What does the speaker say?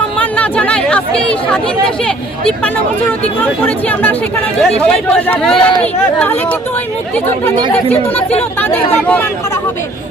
সম্মান না জানাই, আজকে এই স্বাধীন দেশে 53 বছর অতিক্রম করেছি আমরা, সেখানে যদি সেই বৈষম্য রাখি তাহলে কিন্তু ওই মুক্তিযোদ্ধাদের যে চেতনা ছিল তাদের অপমান করা হবে।